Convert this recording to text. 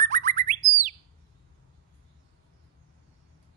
(no speech)